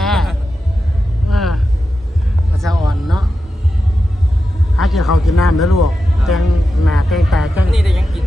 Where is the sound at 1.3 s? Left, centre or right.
Centre.